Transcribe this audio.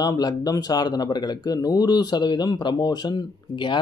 லக்னம் சார்ந்த நபர்களுக்கு 100% ப்ரமோஷன்.